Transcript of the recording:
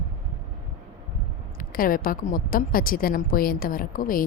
కరివేపాకు మొత్తం పచ్చిదనం పోయేంత వరకు.